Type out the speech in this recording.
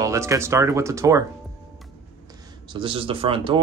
So let's get started with the tour. So this is the front door.